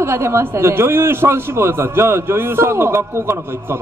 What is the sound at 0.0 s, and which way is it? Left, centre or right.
A man's voice, right.